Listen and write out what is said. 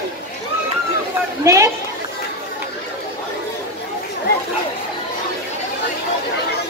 Next.